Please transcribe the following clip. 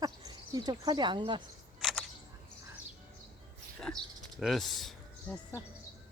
이쪽 팔이 안 갔어. 됐어. 됐어.